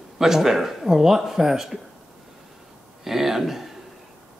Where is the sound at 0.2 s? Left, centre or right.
Centre.